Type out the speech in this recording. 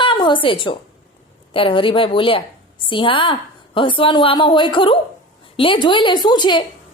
કામ હસે છો? ત્યારે હરિભાઈ બોલ્યા, સિંહા, હસવાનું આમાં હોય ખરું? લે જોઈ લે શું છે.